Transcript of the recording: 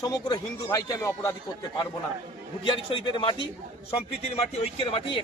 সমগ্র হিন্দু ভাইকে আমি অপরাধী করতে পারবো না। ঘুটিয়ারি শরীফের মাটি সম্প্রীতির মাটি, ঐক্যের মাটি।